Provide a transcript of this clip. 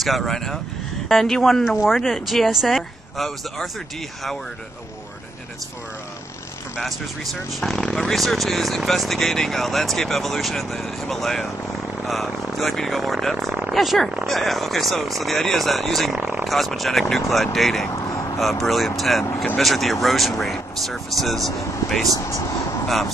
Scott Reinhoud. And you won an award at GSA? It was the Arthur D. Howard Award, and it's for master's research. My research is investigating landscape evolution in the Himalaya. Do you like me to go more in depth? Yeah, sure. Yeah. Okay, so the idea is that using cosmogenic nuclide dating, beryllium-10, you can measure the erosion rate of surfaces, basins.